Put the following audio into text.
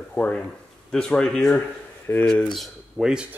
Aquarium. This right here is waste.